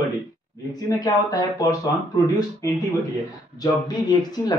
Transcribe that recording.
Vaccine में क्या होता है, person produce antibody है। जब भी वैक्सीन।